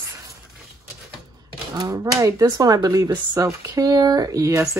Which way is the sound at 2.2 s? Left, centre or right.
Right.